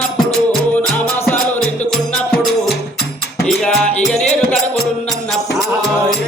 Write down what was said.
అప్పుడు నామాసాలు రెండుకున్నప్పుడు ఇక నేను కడుపులున్నప్పుడు.